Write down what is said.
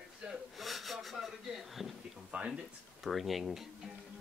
If you can find it. Bringing.